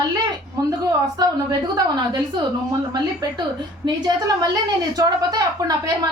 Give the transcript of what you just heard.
మళ్ళీ ముందుకు వస్తావు, నువ్వు వెతుకుతావు, నాకు తెలుసు. నువ్వు మళ్ళీ పెట్టు నీ చేతిలో. మళ్ళీ నేను చూడకపోతే అప్పుడు నా పేరు.